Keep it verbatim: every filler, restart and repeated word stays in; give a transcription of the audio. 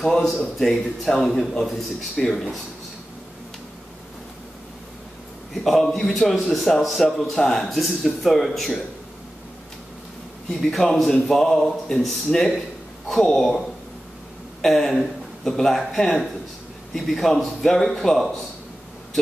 Because of David telling him of his experiences. Um, he returns to the South several times. This is the third trip. He becomes involved in S N C C, CORE, and the Black Panthers. He becomes very close.